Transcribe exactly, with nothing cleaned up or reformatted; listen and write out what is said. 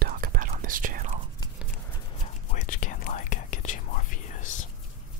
Talk about on this channel, which can like get you more views.